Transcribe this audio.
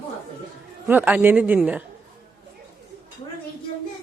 Murat, anneni dinle. Murat el gelmez.